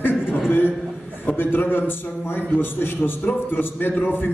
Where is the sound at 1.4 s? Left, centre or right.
Left.